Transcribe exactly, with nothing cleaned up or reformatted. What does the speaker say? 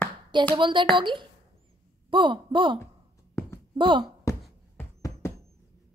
कैसे बोलता है डॉगी? भो भो भो।